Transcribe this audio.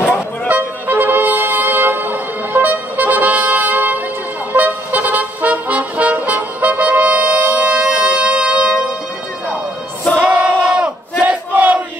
Solo.